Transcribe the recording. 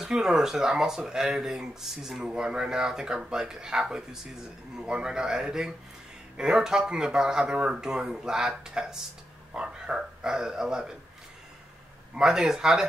People don't understand, I'm also editing season 1 right now. I think I'm like halfway through season 1 right now editing. And they were talking about how they were doing lab tests on her, 11. My thing is, how the